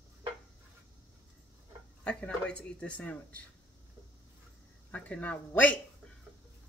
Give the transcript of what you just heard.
I cannot wait to eat this sandwich. I cannot wait.